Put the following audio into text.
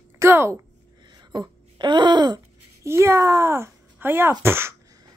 Go! Oh, yeah! Hiya!